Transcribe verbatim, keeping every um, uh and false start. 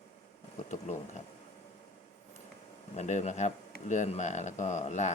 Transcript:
กดตกลงครับ เหมือนเดิมนะครับ เลื่อนมาแล้วก็ลาก